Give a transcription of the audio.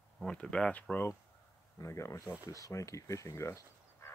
I went to Bass Pro and I got myself this swanky fishing vest.